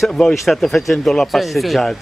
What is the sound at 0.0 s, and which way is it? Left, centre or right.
Speech, centre.